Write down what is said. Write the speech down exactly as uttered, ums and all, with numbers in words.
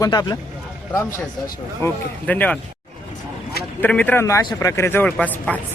कोणता आपलं? रामशेज. ओके, धन्यवाद. तर मित्रांनो, अशा प्रकारे जवळपास पाच.